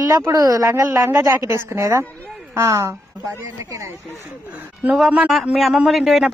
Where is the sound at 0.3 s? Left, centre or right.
Right.